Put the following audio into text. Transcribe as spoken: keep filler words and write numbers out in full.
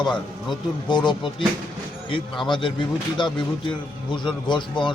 আবার নতুন পৌরপতি আমাদের বিভূতিদা, বিভূতিভূষণ ঘোষ।